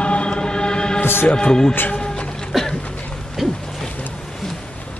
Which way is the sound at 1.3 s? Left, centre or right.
Left.